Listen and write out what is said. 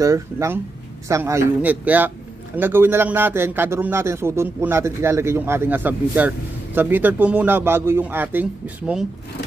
Ng isang unit. Kaya ang gagawin na lang natin, kada room natin, so doon po natin ilalagay yung ating submeter. Submeter po muna bago yung ating mismong